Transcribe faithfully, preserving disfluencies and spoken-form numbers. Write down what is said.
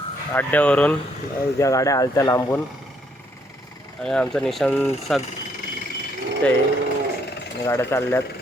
अड्ड्यावरून ज्या गाड्या आलत्या लांबून आणि आमचं निशान साहेब इथे आहे आणि गाड्या चालल्यात.